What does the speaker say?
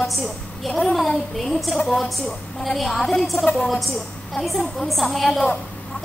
ఎవరు మనల్ని ప్రేమించకపోవచ్చు, మనల్ని ఆదరించకపోవచ్చు, కనీసం కొన్ని సమయాల్లో.